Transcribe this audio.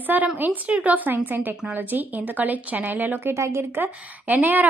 SRM Institute of Science and Technology. இந்த college சென்னையில் locate ஆகியிருக்கு. என்ஐஆர்.